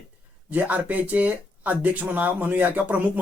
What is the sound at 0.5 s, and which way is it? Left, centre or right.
Speech, right.